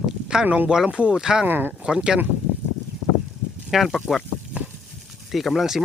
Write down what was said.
ทางหนองบัวลำพูทางขอนแก่น งานประกวด ที่กำลังสิ